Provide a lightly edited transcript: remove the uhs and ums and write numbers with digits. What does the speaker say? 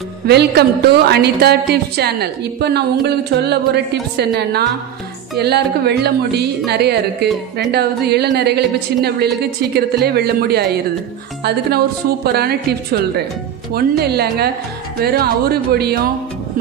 Welcome to Anitha tips channel. இப்போ நான் உங்களுக்கு சொல்ல போகிற டிப்ஸ் என்னென்னா, எல்லாருக்கும் வெள்ளை முடி நிறையா இருக்குது. ரெண்டாவது இளநரைகள் இப்போ சின்ன பிள்ளைகளுக்கு சீக்கிரத்திலே வெள்ளை முடி ஆயிடுது. அதுக்கு நான் ஒரு சூப்பரான டிப்ஸ் சொல்கிறேன். ஒன்றும் இல்லைங்க, வெறும் அவுரி பொடியும்.